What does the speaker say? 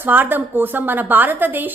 స్వార్థం కోసం మన భారతదేశ.